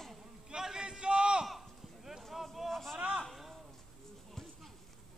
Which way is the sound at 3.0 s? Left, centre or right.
Right.